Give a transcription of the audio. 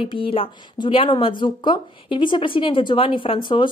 Pila Giuliano Mazzucco, il vicepresidente Giovanni Franzoso.